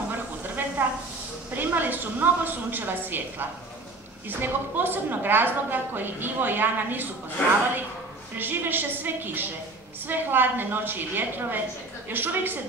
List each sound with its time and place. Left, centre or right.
0.4 s a sound: right
1.5 s a woman's voice: right
8.4 s a woman's voice: right